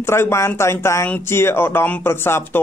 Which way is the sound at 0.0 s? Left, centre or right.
Left.